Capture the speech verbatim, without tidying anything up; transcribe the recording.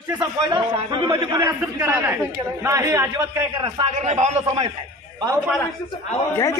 विषय संपवायचा. तुम्ही म्हणजे कोणी असंच करा नाही नाही अजिबात काय करा. सागर नाही, भावाला समायचं आहे. भाऊ तुम्हाला. घ्या.